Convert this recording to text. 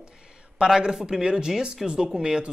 Parágrafo 1º diz que os documentos